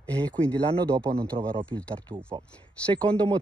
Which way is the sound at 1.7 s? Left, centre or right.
Centre.